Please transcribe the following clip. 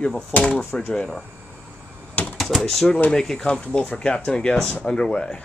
You have a full refrigerator. So they certainly make it comfortable for captain and guests underway.